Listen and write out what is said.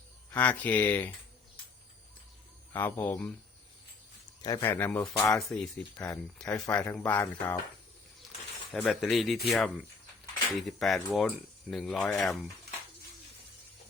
5K ครับผม ใช้แผ่นนัมเบอร์ฟ้า 40 แผ่น ใช้ไฟทั้งบ้านครับ ใช้แบตเตอรี่ลิเธียม 48 โวลต์ 100 แอมป์